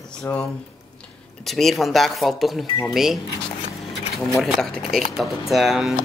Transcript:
Zo. Het weer vandaag valt toch nog wel mee. Vanmorgen dacht ik echt dat het...